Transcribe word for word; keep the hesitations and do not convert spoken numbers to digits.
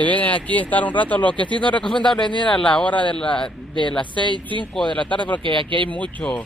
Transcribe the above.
Vienen aquí a estar un rato. Lo que sí no es recomendable venir a la hora de, la, de las seis, cinco de la tarde, porque aquí hay mucho.